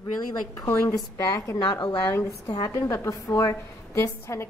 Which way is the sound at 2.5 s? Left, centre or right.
Left.